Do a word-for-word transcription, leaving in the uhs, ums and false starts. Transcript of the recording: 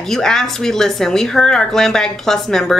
You asked, we listened. We heard our Glam Bag Plus members.